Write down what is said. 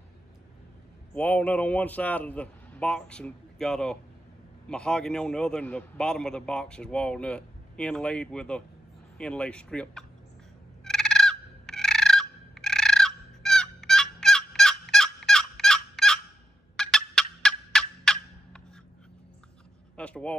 Walnut on one side of the box and got a mahogany on the other, and the bottom of the box is walnut inlaid with a inlay strip. That's the walnut.